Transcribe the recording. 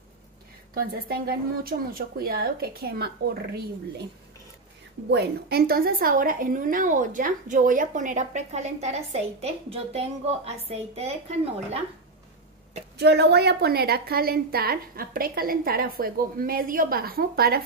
Entonces tengan mucho, mucho cuidado que quema horrible. Bueno, entonces ahora en una olla yo voy a poner a precalentar aceite. Yo tengo aceite de canola. Yo lo voy a poner a calentar, a precalentar a fuego medio bajo para